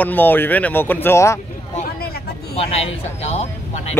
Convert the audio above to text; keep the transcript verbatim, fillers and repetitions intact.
Con mồi với lại một con chó. Con này là con gì? Bọn này thì sợ chó, bọn này.